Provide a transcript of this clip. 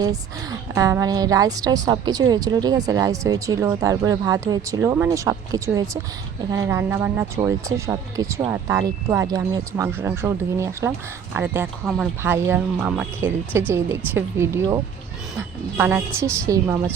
মানে রাইস টাইস সব কিছু হয়েছিলো, ঠিক আছে। রাইস হয়েছিল, তারপরে ভাত হয়েছিল, মানে সব কিছু হয়েছে। এখানে রান্না বান্না চলছে সব কিছু। আর তার একটু আগে আমি হচ্ছে মাংস টাংস ধুয়ে নিয়ে আসলাম। আর দেখো আমার ভাই আর মামা খেলছে, যেই দেখছে ভিডিও বানাচ্ছি সেই মামা।